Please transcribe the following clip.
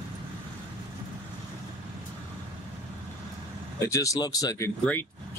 It just looks like a great